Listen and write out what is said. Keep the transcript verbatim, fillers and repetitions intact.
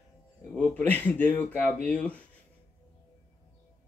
Eu vou prender meu cabelo.